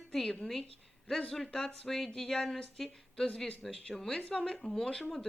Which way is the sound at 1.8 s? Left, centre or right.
Centre.